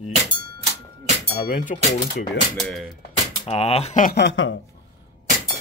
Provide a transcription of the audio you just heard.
아, 왼쪽과 오른쪽이에요? 네. 아.